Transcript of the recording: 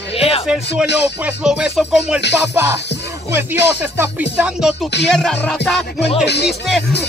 Es el suelo, pues lo beso como el Papa. Pues Dios está pisando tu tierra, rata. ¿No entendiste?